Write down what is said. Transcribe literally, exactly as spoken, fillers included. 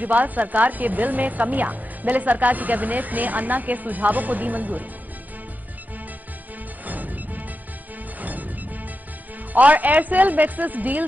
केजरीवाल सरकार के बिल में कमियां, दिल्ली सरकार की कैबिनेट ने अन्ना के सुझावों को दी मंजूरी। और Aircel Maxis deal.